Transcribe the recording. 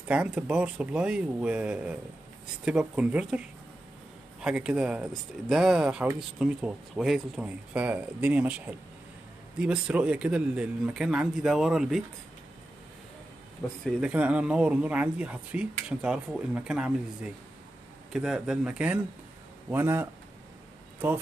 استعنت ب power supply و step up converter، حاجة كده، ده حوالي 600 واط وهي 300، فالدنيا ماشية حلو. دي بس رؤية كده للمكان عندي، ده ورا البيت، بس ده كان أنا منور النور عندي، هطفيه عشان تعرفوا المكان عامل إزاي. كده ده المكان وأنا طافي.